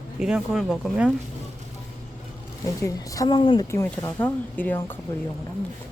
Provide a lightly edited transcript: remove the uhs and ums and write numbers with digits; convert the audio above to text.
일회용 컵을 먹으면 왠지 사 먹는 느낌이 들어서 일회용 컵을 이용을 합니다.